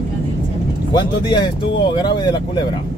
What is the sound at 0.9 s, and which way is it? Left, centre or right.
Speech, centre.